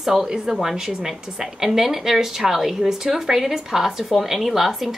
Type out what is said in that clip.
Soul is the one she's meant to save. And then there is Charlie, who is too afraid of his past to form any lasting